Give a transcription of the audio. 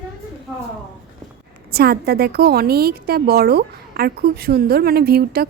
ছাদটা দেখো অনেকটা বড় আর খুব সুন্দর, মানে ভিউটা।